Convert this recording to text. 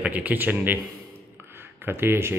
Pei ke kitchen di. Kati shi.